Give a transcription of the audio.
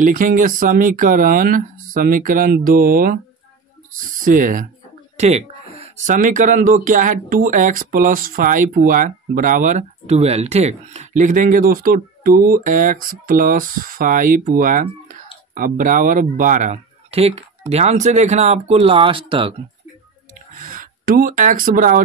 लिखेंगे समीकरण 2 से, ठीक। समीकरण 2 क्या है, 2x plus 5y बराबर 12, ठीक। लिख देंगे दोस्तों 2x plus 5y अब बराबर 12, ठीक। ध्यान से देखना आपको लास्ट तक। 2x बराबर।